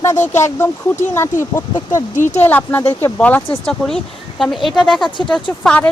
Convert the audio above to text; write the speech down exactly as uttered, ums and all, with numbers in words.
আপনাদেরকে একদম খুঁটিনাটি প্রত্যেকটা ডিটেল আপনাদেরকে বলার চেষ্টা করি। তো আমি এটা দেখাচ্ছি, এটা হচ্ছে ফারের।